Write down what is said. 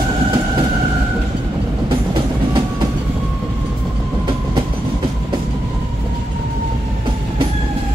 (no speech)